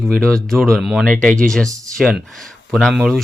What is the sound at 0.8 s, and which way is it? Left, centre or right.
Speech, centre.